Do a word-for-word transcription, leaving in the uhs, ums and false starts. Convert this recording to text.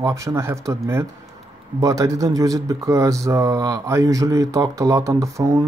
Option, I have to admit, but I didn't use it because uh, I usually talked a lot on the phone.